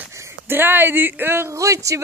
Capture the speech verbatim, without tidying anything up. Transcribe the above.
Draai nu een rondje.